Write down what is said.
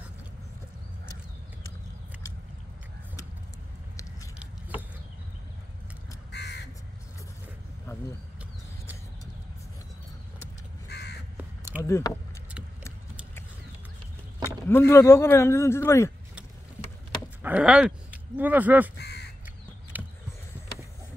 বন্ধুরা দোয়া করবেন আমি যেন যেতে পারি। পুরো শেষ।